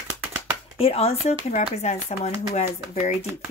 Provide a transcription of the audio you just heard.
It also can represent someone who has very deep